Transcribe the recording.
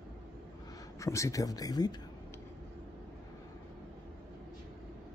From City of David.